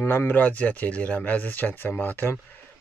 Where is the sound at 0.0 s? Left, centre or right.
Left.